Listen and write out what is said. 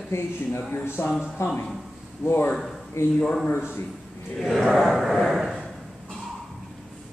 Of your Son's coming, Lord, in your mercy. Hear our prayer.